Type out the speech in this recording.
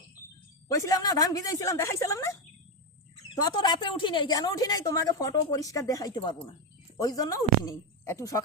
কইছিলাম না ধান ভিজাইছিলাম, দেখাইছিলাম না? তত রাতে উঠি নাই। কেন উঠি নাই? তোমাকে ফটো পরিষ্কার দেখাইতে পারবো না, ওই জন্য উঠি নেই। একটু সকাল।